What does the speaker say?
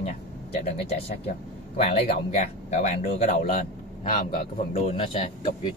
Nha, đừng có chạy sát vô. Các bạn lấy gọng ra, các bạn đưa cái đầu lên, thấy không? Rồi cái phần đuôi nó sẽ cụp vô.